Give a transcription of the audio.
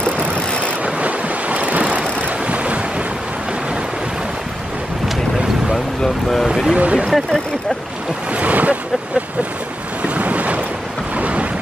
Can't have some buns on the video again?